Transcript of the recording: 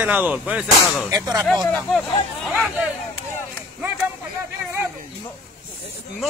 Senador? ¿Cuál es el senador? Héctor Acosta. No.